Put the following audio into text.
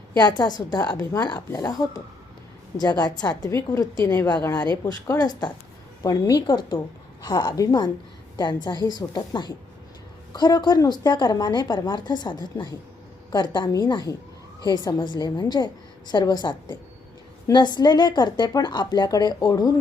याचासुद्धा अभिमान आपल्याला होतो. जगात सात्विक वृत्तीने वागणारे पुष्कळ असतात, पण मी करतो हा अभिमान त्यांचाही सुटत नाही. खरोखर नुसत्या कर्माने परमार्थ साधत नाही. करता मी नाही हे समजले म्हणजे सर्व साधते. नसलेले कर्तेपण आपल्याकडे ओढून.